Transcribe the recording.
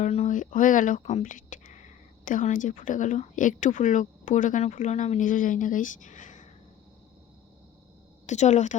হয়ে গেল কমপ্লিট। তো এখন যে ফুটে গেল, একটু ফুললো, পুরোটা কেন ফুললো না আমি নিজেও জানি না গাইস। তো চলো।